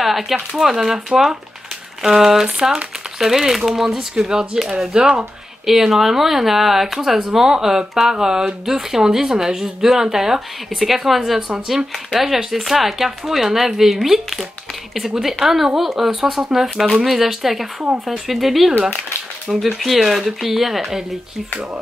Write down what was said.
À Carrefour la dernière fois, ça, vous savez les gourmandises que Birdie elle adore. Et normalement il y en a à Action, ça se vend par deux friandises, il y en a juste deux à l'intérieur et c'est 99 centimes. Et là j'ai acheté ça à Carrefour, il y en avait 8 et ça coûtait 1,69 €. Bah vaut mieux les acheter à Carrefour en fait, je suis débile. Donc depuis hier elle les kiffe.